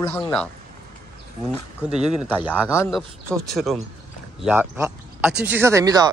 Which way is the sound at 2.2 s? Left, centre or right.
Centre.